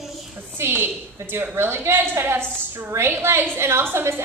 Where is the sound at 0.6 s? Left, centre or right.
Right.